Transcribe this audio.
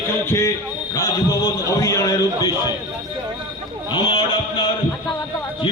চলছে রাজভবন অভিযানের উদ্দেশ্যে। আমার আপনার।